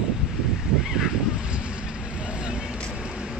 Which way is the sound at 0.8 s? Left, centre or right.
Centre.